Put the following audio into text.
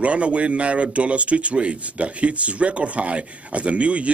Runaway Naira dollar street rate that hits record high as the new year.